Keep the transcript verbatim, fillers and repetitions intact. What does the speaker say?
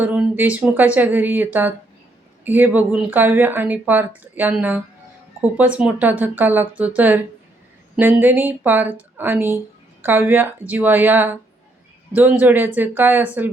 करून देशमुखाच्या घरी येतात. हे बघून काव्या आणि पार्थ यांना खूपच मोठा धक्का लागतो. तर नंदिनी पार्थ आणि काव्या जीवा या दोन जोड्याचं काय असेल?